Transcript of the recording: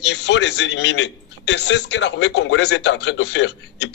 Il faut les éliminer. Et c'est ce que l'armée congolaise est en train de faire.